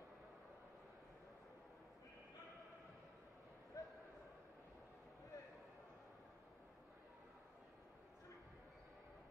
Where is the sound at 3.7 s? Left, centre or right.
Left.